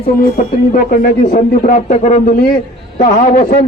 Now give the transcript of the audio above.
तुम्ही प्रतिनिधित्व करण्याची संधी प्राप्त करून दिली, तर हा वसंत.